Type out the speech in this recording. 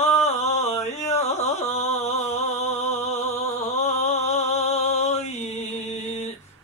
Ay.